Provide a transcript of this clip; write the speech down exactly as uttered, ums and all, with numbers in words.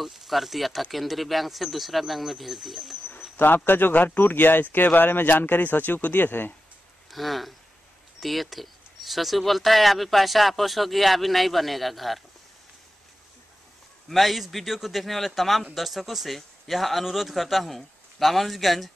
कर दिया था, केंद्रीय बैंक से दूसरा बैंक में भेज दिया था। तो आपका जो घर टूट गया, इसके बारे में जानकारी सचिव को दिए थे? हाँ, दिए थे। सचिव बोलता है अभी पैसा आपस हो गया, अभी नहीं बनेगा घर। मैं इस वीडियो को देखने वाले तमाम दर्शकों से यह अनुरोध करता हूँ, रामानुजगंज।